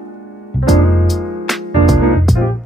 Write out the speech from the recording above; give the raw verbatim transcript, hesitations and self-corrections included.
(no speech)